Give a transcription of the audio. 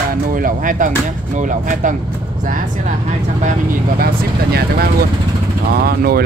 Nồi lẩu 2 tầng nhá, nồi lẩu 2 tầng, giá sẽ là 230.000 và bao ship tận nhà cho bác luôn. Đó, nồi.